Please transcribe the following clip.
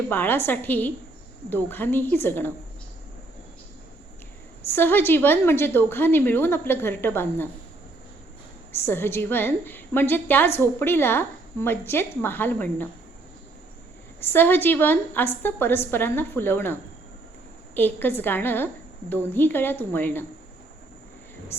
बाळासाठी दोघांनीही जगणं. सहजीवन म्हणजे दोघांनी मिळून आपलं घरटं बांधणं. सहजीवन म्हणजे त्या झोपडीला मज्जेत महाल म्हणणं. सहजीवन असतं परस्परांना फुलवणं, एकच गाणं दोन्ही गळ्यात उमळणं.